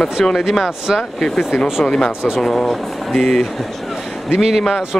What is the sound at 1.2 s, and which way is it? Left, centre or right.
Speech, centre.